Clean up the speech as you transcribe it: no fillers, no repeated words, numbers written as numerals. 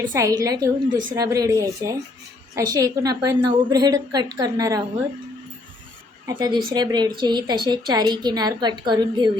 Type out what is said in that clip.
साईडला ठेवून दुसरा ब्रेड घ्यायचा आहे. असे एकूण आपण 9 ब्रेड कट करणार आहोत. आता दुसऱ्या ब्रेडचेही तसेच चारी किनार कट करून घेऊया.